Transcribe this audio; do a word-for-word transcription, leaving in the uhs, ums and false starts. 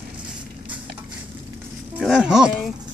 Look at that hump.